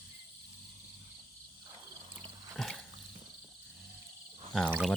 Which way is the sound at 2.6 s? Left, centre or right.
Centre.